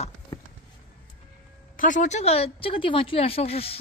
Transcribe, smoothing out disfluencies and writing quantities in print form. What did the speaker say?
他说这个地方居然说是。